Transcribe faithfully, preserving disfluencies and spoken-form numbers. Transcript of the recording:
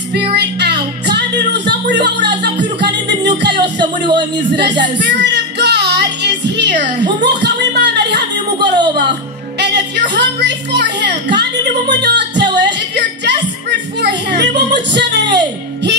Spirit out. Kandi ruza muri wowe uraza kwirukana indi myuka yose muri wowe mu izina The rya Yesu. Spirit of God is here. Umwuka w'Imana ari hano uyu mugoroba. And if you're hungry for Him, Kandi niba umunyotewe, if you're desperate for Him, niba umukeneye, He